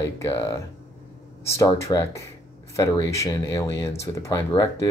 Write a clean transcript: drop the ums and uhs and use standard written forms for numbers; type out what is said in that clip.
Star Trek Federation aliens with the Prime Directive.